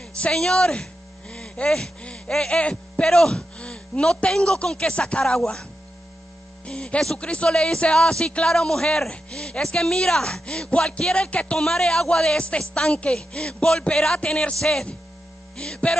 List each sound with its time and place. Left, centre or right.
0.2 s a man's voice: centre
1.3 s a sound: centre
2.0 s a man's voice: centre
11.5 s a man's voice: centre